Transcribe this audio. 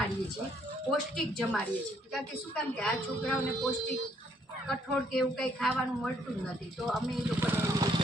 જમાડીએ છીએ, પૌષ્ટિક જમાડીએ છીએ. કારણ કે શું કામ કે આ છોકરાઓને પૌષ્ટિક કઠોળ કે એવું કંઈ ખાવાનું મળતું જ નથી, તો અમે એ લોકોને એવી રીતે.